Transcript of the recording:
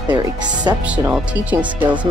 Their exceptional teaching skills.